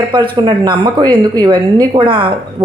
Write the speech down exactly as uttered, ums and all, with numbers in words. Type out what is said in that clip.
ఏర్పరచుకున్న నమ్మకం ఎందుకు? ఇవన్నీ కూడా.